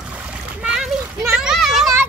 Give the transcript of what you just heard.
Mommy, Mommy, can I